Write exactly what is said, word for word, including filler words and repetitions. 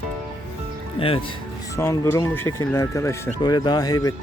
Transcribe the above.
Evet, son durum bu şekilde arkadaşlar. Böyle daha heybetli.